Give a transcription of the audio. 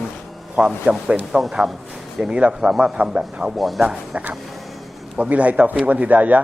ความจำเป็นต้องทำอย่างนี้เราสามารถทำแบบถาวรได้นะครับ วะบิลลาฮิตอฟิกวัลฮิดายะ